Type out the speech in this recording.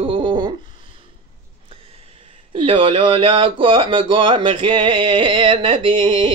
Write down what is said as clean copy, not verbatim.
Lo lo lo ko me go me xêr nedî.